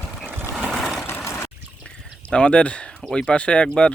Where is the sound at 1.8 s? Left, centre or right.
Centre.